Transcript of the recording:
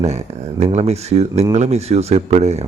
നിങ്ങൾ മിസ്യൂസ് ചെയ്യപ്പെടുകയും.